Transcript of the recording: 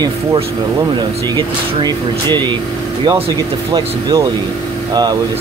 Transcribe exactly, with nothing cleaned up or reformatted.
Reinforced with aluminum, so you get the strength, rigidity. You also get the flexibility uh, with this.